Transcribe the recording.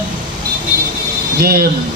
যে।